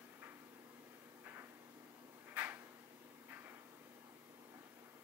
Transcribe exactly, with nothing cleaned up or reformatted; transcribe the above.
(no speech)